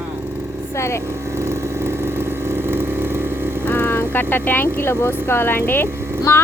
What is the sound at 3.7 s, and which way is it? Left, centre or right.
Speech, left.